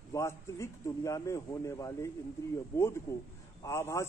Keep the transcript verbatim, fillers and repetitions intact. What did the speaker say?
वास्तविक दुनिया में होने वाले इंद्रिय बोध को आभासी।